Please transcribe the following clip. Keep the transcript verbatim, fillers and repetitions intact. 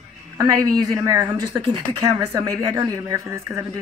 I'm not even using a mirror. I'm just looking at the camera, so maybe I don't need a mirror for this because I've been doing